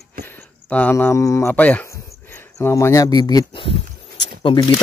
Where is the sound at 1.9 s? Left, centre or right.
Left.